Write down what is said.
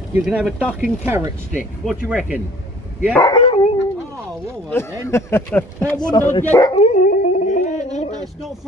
You can have a duck and carrot stick. What do you reckon? Yeah? Oh, all right then. That one, yeah, that's not.